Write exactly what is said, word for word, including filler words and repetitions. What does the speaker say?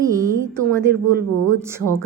আমি তোমাদের বলবো ঝগড়া।